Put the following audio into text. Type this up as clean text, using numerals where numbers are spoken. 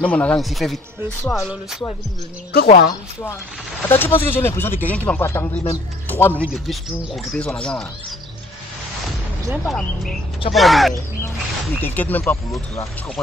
Mets mon argent ici, fais vite. Le soir, alors, le soir, il va te donner. Que quoi? Le soir. Attends, tu penses que j'ai l'impression de quelqu'un qui va encore attendre même 3 minutes de plus pour récupérer son argent là? Je n'ai pas la monnaie. Tu n'as pas la monnaie? Non. Ne t'inquiète même pas pour l'autre là. Tu comprends?